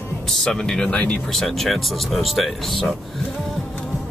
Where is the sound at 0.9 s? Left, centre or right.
Left.